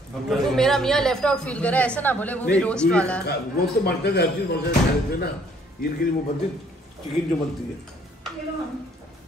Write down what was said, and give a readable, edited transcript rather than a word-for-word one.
वो मेरा मियाँ left out feel कर रहा है, ऐसा ना बोले, वो भी रोस्ट वाला है। वो तो मारते थे, हर चीज मारते थे ना, ये के लिए वो बनती चिकन जो बनती है।